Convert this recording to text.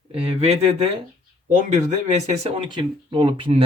VDD 11'de, VSS 12 nolu pinler.